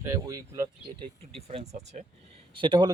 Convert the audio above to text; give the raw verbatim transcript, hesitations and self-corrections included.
ওইগুলোর থেকে এটা একটু ডিফারেন্স আছে। সেটা হলো।